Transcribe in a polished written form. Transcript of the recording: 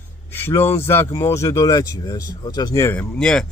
Ślązak może doleci, wiesz, chociaż nie wiem, nie.